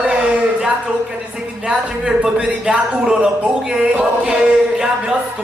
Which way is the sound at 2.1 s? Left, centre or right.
Centre.